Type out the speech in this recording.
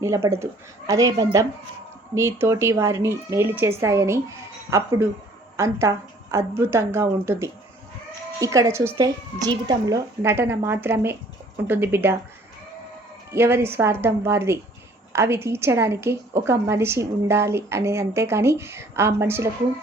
నిలబడదు. అదే బంధం నీ తోటి వారిని మేలు చేస్తాయని అప్పుడు అంత అద్భుతంగా ఉంటుంది. ఇక్కడ చూస్తే జీవితంలో నటన మాత్రమే ఉంటుంది బిడ్డ. ఎవరి స్వార్థం వారిది. అవి తీర్చడానికి ఒక మనిషి ఉండాలి అని, అంతేకాని ఆ మనుషులకు.